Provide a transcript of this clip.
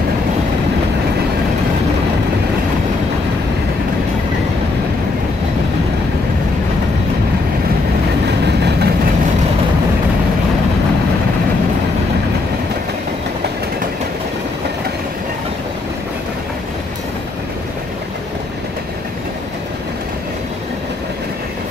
(no speech)